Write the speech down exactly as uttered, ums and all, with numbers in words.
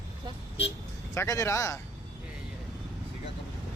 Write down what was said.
ಸಾಕದಿರಾ?